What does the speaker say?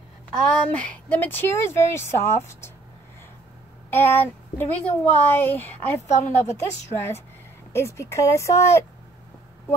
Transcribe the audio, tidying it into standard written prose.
The material is very soft, and the reason why I fell in love with this dress is because I saw it.